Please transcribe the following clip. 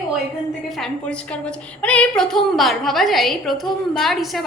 ও এখান থেকে ফ্যান পরিষ্কার করছে। মানে এই প্রথমবার ভাবা যায়, এই প্রথমবার ঈশা।